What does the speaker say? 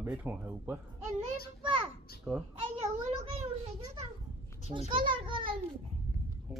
બેઠું હે ઉપર. એ નહીં પપ્પા. તો? અહીંયા ઓલું કયું છે, જો તો, કલર કલરનું.